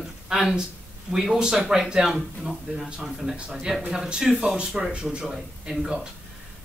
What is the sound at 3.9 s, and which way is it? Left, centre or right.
A man's voice, centre.